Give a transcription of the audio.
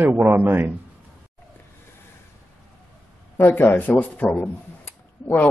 You what I mean. Okay, so what's the problem? Well,